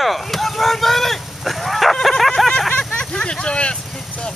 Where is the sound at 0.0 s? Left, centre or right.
Centre.